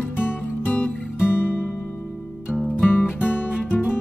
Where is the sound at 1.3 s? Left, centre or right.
Left.